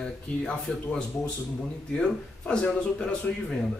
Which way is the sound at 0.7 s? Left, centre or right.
Centre.